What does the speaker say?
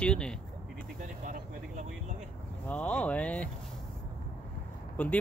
Yun eh. Tinitignan eh, parang pwedeng languyin lang eh. Oo eh. Kundi.